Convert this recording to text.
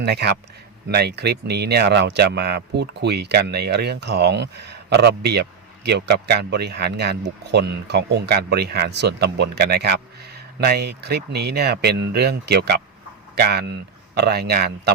นะครับ ในคลิปนี้เนี่ยเราจะมาพูดคุยกันในเรื่องของระเบียบเกี่ยวกับการบริหารงานบุคคลขององค์การบริหารส่วนตำบลกันนะครับ ในคลิปนี้เนี่ยเป็นเรื่องเกี่ยวกับการรายงานตำ